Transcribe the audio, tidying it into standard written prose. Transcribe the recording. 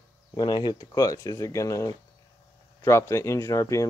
when I hit the clutch? Is it going to drop the engine RPM